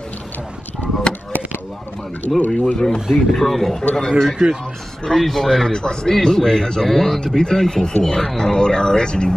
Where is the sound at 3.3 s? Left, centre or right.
Centre.